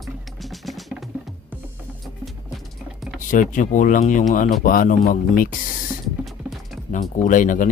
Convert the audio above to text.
Search nyo po lang yung ano, paano mag-mix ng kulay na ganito.